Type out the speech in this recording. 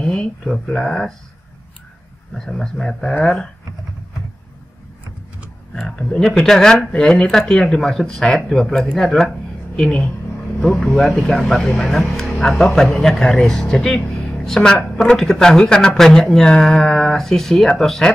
Ini 12 mas meter. Nah, bentuknya beda kan? Ya ini tadi yang dimaksud set 12 ini adalah ini. 1, 2, 3, 4, 5, 6 atau banyaknya garis. Jadi perlu diketahui karena banyaknya sisi atau set.